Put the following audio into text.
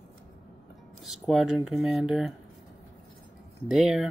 Squadron Commander. There.